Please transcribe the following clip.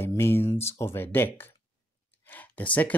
Means of a deck. The second